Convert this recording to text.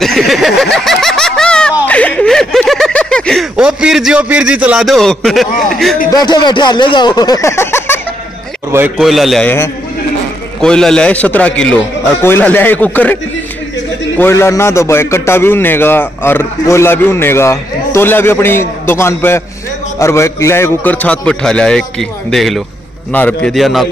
ओ पीर जी, ओ पीर जी चला दो, बैठे बैठे हाले जाओ। और भाई कोयला ले आए हैं, कोयला ले आए 17 किलो, और कोयला ले आए कुकर। कोयला ना तो भाई कट्टा भी उन्ने का और कोयला भी उन्ने का, तोला भी अपनी दुकान पे। और भाई ले आए कुकर छात पर ठा लिया एक की, देख लो ना रुपये दिया ना।